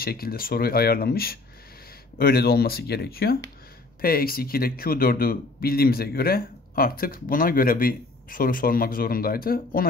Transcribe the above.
Şekilde soruyu ayarlamış. Öyle de olması gerekiyor. P-2 ile Q4'ü bildiğimize göre artık buna göre bir soru sormak zorundaydı. Ona